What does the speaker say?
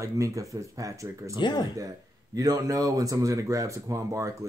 Minkah Fitzpatrick or something like that. You don't know when someone's going to grab Saquon Barkley.